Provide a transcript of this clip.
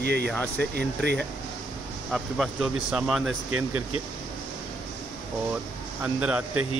ये यहाँ से एंट्री है, आपके पास जो भी सामान है स्कैन करके और अंदर आते ही।